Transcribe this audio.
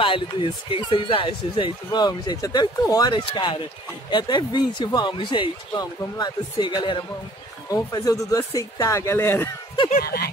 Válido isso. O que vocês acham, gente? Vamos, gente. Até 8 horas, cara. É até 20. Vamos, gente. Vamos lá torcer, galera. Vamos fazer o Dudu aceitar, galera.